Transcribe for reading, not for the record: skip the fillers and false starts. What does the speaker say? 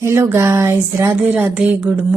Hello guys, Radhe Radhe, good.